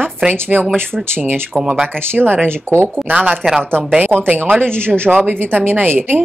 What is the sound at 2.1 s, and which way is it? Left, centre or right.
Speech, right.